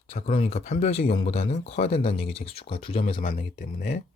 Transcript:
자, 그러니까 판별식 0보다는 커야 된다는 얘기지. X축과 두 점에서 만나기 때문에.